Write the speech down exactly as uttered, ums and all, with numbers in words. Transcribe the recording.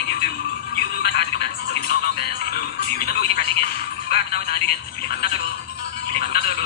You do. You move my size of your mask, so you long, long dance. Do you remember we came crashing in? Back when our time begins, you came out of circle. You came out of circle.